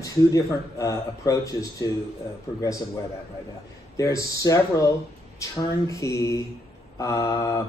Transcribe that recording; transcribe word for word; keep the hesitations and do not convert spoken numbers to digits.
Two different uh, approaches to uh, progressive web app right now. There's several turnkey uh,